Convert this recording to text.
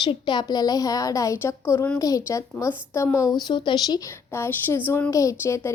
शिट्ट्या आपल्याला ह्या डाळीच्या करून घ्यायच्यात. मस्त मऊसूत अशी डाळ शिजवून घ्यायची आहे. तर.